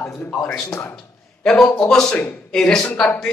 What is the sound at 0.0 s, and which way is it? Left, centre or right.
Speech, left.